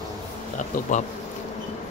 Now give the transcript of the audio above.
Sa ato pa.